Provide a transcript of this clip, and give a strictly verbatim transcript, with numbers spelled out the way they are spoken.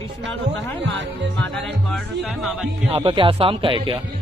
Traditional होता है, mother and God होता है, माँ बच्चे। आपका क्या आसाम का है क्या?